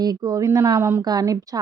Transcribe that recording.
గోవిందనామం కానీ.